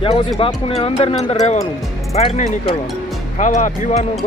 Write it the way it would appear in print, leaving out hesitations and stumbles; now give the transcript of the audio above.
ત્યાં સુધી બાપુને અંદર ને અંદર રહેવાનું, બહાર નહીં નીકળવાનું, ખાવા પીવાનું.